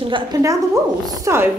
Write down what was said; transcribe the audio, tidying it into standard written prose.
Go up and down the walls. So